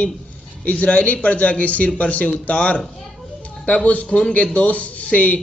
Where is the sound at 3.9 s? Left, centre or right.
Left.